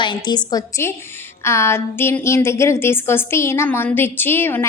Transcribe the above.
ఆయన తీసుకొచ్చి ఈయన దగ్గరికి తీసుకొస్తే ఈయన మందు ఇచ్చి.